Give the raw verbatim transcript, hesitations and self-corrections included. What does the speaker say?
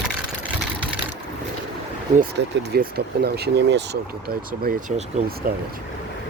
Niestety dwie stopy nam się nie mieszczą tutaj, trzeba je ciężko ustawiać.